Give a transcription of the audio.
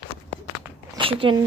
Chicken.